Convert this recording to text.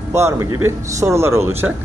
var mı gibi sorular olacak.